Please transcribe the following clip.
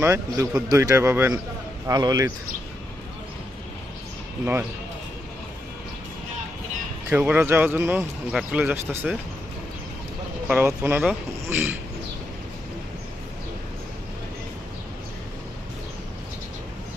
9, দুপুর 2টায় পাবেন আল ওয়ালিদ 9। খেপুপাড়া যাওয়ার জন্য ঘাটফুলে আসতেছে পারাবত 15।